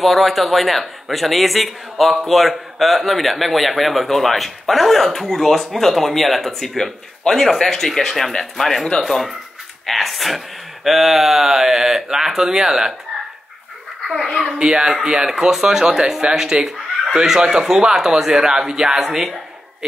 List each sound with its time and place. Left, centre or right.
0.0 s a man's voice: centre
14.6 s speech: right
15.2 s speech: centre
18.9 s a man's voice: centre